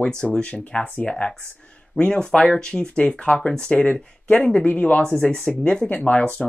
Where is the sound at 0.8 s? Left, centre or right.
Left.